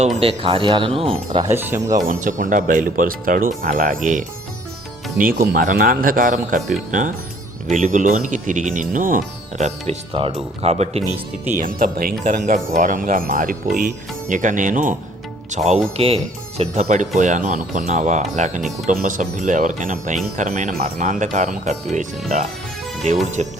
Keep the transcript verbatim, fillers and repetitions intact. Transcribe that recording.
ఉండే కార్యాలను రహస్యంగా ఉంచకుండా బయలుపరుస్తాడు. అలాగే నీకు మరణాంధకారం కప్పిన వెలుగులోనికి తిరిగి నిన్ను రప్పిస్తాడు. కాబట్టి నీ స్థితి ఎంత భయంకరంగా ఘోరంగా మారిపోయి ఇక నేను చావుకే సిద్ధపడిపోయాను అనుకున్నావా? లేక నీ కుటుంబ సభ్యుల్లో ఎవరికైనా భయంకరమైన మరణాంధకారం కప్పివేసిందా? దేవుడు చెప్తాడు.